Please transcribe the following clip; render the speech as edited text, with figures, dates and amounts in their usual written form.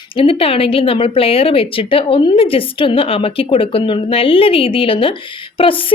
എന്നിട്ടാണെങ്കിൽ നമ്മൾ പ്ലെയർ വെച്ചിട്ട് ഒന്ന് ജസ്റ്റ് ഒന്ന് അമക്കി കൊടുക്കുന്നുണ്ട്. നല്ല രീതിയിലൊന്ന് പ്രസ്.